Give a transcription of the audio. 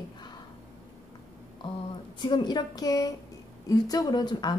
지금 이렇게 일적으로 좀